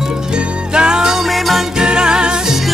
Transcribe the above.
Kau memang keras.